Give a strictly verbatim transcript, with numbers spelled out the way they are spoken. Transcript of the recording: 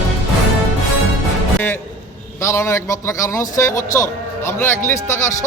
দাঁড়ানোর একমাত্র কারণ হচ্ছে বছর আমরা এক লিস্ট টাকা।